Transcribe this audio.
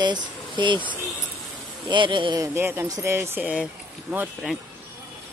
Face. They are considered as more friend.